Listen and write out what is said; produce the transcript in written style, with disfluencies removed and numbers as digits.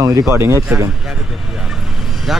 हूँ रिकॉर्डिंग, एक सेकेंड।